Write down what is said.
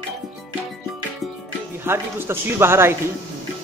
बिहार की कुछ तस्वीर बाहर आई थी।